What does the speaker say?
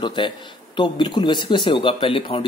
होता है। तो बिल्कुल वैसे वैसे होगा, पहले फाउंडेशन।